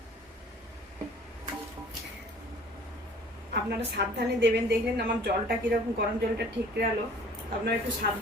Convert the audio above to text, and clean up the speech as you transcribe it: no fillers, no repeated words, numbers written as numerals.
আপনারা সাবধানে দেবেন, দেখলেন আমার জলটা কীরকম, গরম জলটা ঠিক গেল। আপনারা একটু সাবধানে।